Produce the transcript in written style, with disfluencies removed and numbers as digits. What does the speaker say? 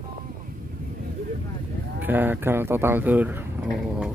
Gagal total, Lur. Oh.